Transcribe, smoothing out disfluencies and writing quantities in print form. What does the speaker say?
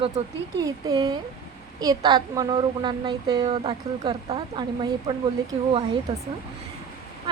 होती की इथे येतात मनोरुग्णांना इथे दाखल करतात आणि मग हे पण बोलले की हो आहे तसं.